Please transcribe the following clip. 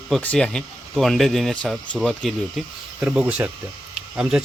पक्षी आहे तो अंडे देण्यास सुरुवात केली होती. तर बघू शकता आमच्या.